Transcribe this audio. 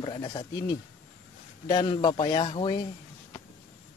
Berada saat ini. Dan Bapak Yahweh.